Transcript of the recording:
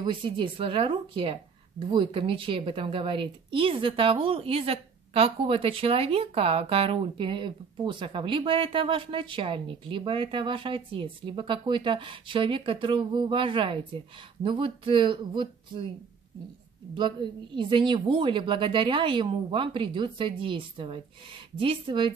Вы сидеть сложа руки, двойка мечей об этом говорит, из-за какого-то человека, король посохов, либо это ваш начальник, либо это ваш отец, либо какой-то человек, которого вы уважаете. Но вот из-за него или благодаря ему вам придется действовать. Действовать.